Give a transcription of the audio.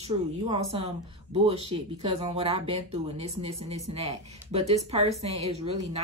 True. You on some bullshit because on what I've been through and this and this and this and that. But this person is really not.